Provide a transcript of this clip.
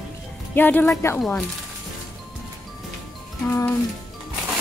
Yeah, I do like that one.